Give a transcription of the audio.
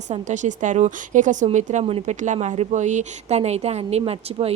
సంతోషిస్తారు. ఇక సుమిత్ర మునిపెట్లా మారిపోయి తనైతే అన్నీ మర్చిపోయి.